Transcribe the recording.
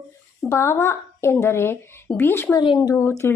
ಭಾವ ಎಂದರೆ ಭೀಷ್ಮರೆಂದು.